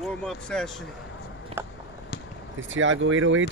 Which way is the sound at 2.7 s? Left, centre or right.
Right.